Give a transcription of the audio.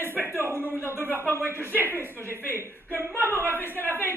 Inspecteur ou non, il n'en demeure pas moins que j'ai fait ce que j'ai fait, que maman a fait ce qu'elle a fait.